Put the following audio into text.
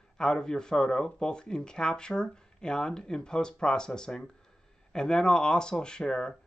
out of your photo, both in capture and in post-processing. And then I'll also share